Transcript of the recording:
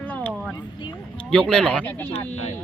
ยกเลยเหรอ ไม่ดี